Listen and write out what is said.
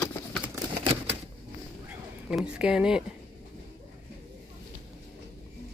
Let me scan it.